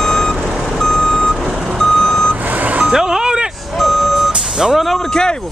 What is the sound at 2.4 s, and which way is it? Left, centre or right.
Reversing beeps, right.